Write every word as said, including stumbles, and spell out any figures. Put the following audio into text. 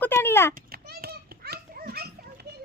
त्यांना.